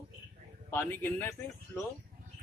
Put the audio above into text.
पानी गिरने पे फ्लो।